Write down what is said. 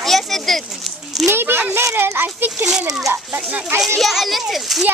Yes, it did. Maybe a little. I think a little, but not. Yeah, a little. Yeah.